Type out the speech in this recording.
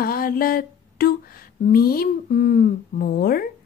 Laddu, Mim, more.